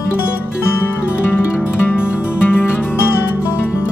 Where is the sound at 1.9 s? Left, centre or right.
Left.